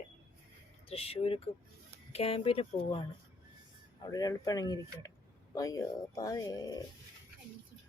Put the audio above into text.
തൃശ്ശൂർക്ക് ക്യാമ്പിന് പോവാണ്. അവിടെ ഒരാൾ പിണങ്ങിയിരിക്കട്ടോ. അയ്യോ പാവേ.